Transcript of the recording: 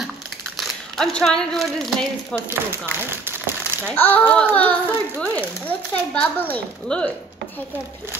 I'm trying to do it as neat as possible, guys. Okay. Oh, it looks so good. It looks so bubbly. Look. Take a picture.